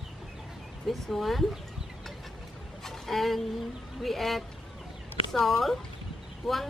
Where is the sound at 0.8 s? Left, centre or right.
Centre.